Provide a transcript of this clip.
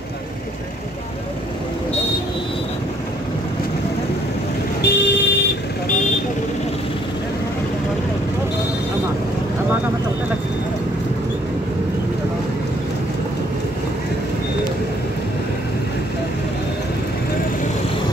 रमा, रमा का मतलब होता है लक्ष्मी।